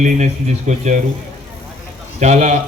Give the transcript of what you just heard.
Cleanse తీసుకొచ్చారు. చాలా.